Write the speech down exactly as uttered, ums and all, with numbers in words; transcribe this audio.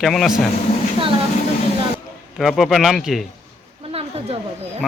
কেমন আছেন? আলহামদুলিল্লাহ। তো আপু, আপনার নাম কি? আমার নামটা জবা ভাইয়া।